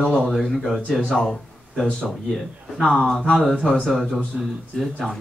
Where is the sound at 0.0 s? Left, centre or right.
Left.